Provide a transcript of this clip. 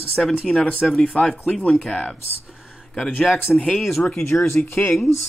17 out of 75, Cleveland Cavs. Got a Jaxson Hayes rookie jersey, Kings.